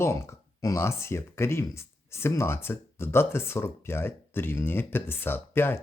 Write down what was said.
Колонка. У нас є така рівність. 17 додати 45 дорівнює 55.